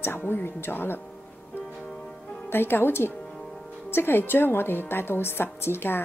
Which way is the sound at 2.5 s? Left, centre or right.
Left.